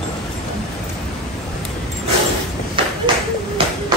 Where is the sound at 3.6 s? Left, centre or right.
Centre.